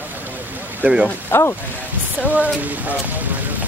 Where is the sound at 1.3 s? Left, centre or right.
Left.